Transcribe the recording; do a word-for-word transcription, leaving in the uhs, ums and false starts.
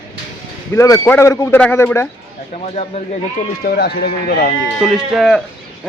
বিলাল ভাই, কয়টা করে কবুতর রাখা যাবে এটা? একটা মাঝে আপনার গিয়েছে চল্লিশ টাকা করে আশি টাকা কবুতর রাখা যাবে। চল্লিশটা।